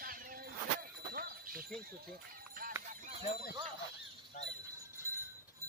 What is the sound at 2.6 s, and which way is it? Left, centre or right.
Honk, right.